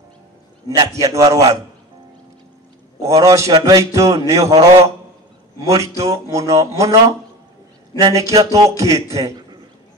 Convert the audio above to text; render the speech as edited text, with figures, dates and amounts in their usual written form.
Na ti andũ arwaru. Ũhoro ũcio andũ aitũ nĩ ũhoro mũritũ mũno mũno, na nĩkĩo tũkĩte.